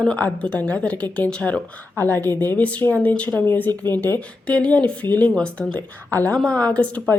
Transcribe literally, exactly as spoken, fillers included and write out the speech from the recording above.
అద్భుతంగా తెరకెక్కించారు. అలాగే దేవిశ్రీ అందించిన మ్యూజిక్ వింటే తెలియని ఫీలింగ్ వస్తుంది. అలా మా ఆగస్టు.